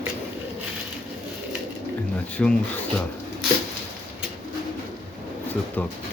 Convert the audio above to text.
І на цьому все. Це так.